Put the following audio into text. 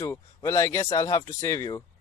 Well, I guess I'll have to save you.